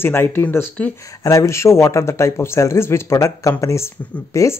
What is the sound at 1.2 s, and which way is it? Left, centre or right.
Speech, left.